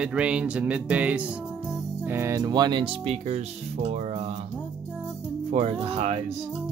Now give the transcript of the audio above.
Mid-range and mid-bass, and 1-inch speakers for the highs.